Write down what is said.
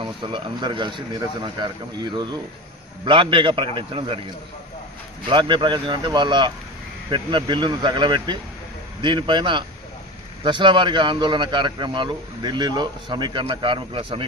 సంస్థలు అందరు కలిసి నిరసన కార్యక్రమం ఈరోజు బ్లాక్ డేగా ప్రకటించడం జరిగింది. బ్లాక్ డే ప్రకటించడం అంటే వాళ్ళ పెట్టిన బిల్లును తగలబెట్టి దీనిపైన దశల వారీగా ఆందోళన కార్యక్రమాలు ఢిల్లీలో సమీకరణ కార్మికుల.